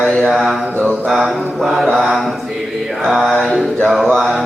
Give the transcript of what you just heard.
Yaṃ sukhaṃ balaṃ siri āyu ca vaṇṇo